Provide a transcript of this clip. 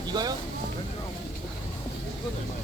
이거요? 이건 얼마예요?